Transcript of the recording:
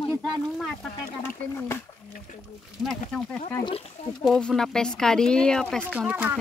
Entrar no mar pra pegar na peneira. Como é que estão pescando? O povo na pescaria, pescando com a